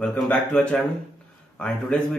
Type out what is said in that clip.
Welcome back to our channel. In today's video